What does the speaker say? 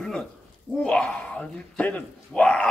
우리는 우와, 쟤는 와.